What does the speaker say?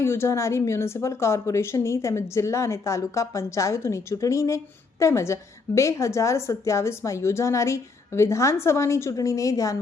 યોજાનારી મ્યુનિસિપલ કોર્પોરેશનની તેમજ જિલ્લા અને તાલુકા પંચાયતોની ચૂંટણીને તેમજ 2027માં યોજાનારી વિધાનસભાની ચૂંટણીને ધ્યાનમાં.